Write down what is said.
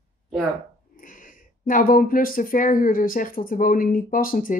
Ja. Nou, WoonPlus, de verhuurder, zegt dat de woning niet passend is.